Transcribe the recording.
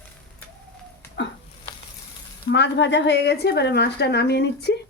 মাছ ভাজা হয়ে গেছে, এবারে মাছটা নামিয়ে নিচ্ছি।